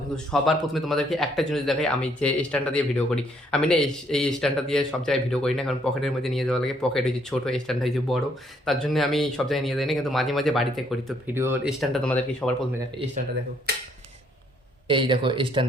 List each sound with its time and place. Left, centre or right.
0.3 s speech: centre
13.0 s speech: centre
13.7 s a sound: right
14.8 s speech: centre